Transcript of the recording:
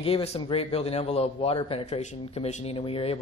Gave us some great building envelope water penetration commissioning, and we were able